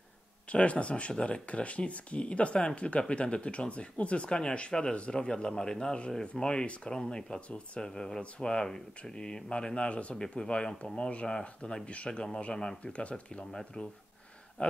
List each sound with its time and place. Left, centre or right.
0.5 s speech: left
7.4 s speech: left
7.8 s speech: centre; by 10.1 s left
10.1 s speech: centre
12.8 s speech: left
13.5 s speech: centre
14.6 s speech: left